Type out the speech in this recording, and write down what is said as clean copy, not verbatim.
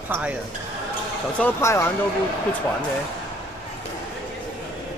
拍啊，小时候拍完都不传的。